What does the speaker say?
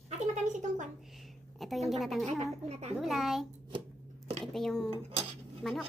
Ate, matamis itong kwan. Ito yung ginatang ano, gulay. Ito yung manok.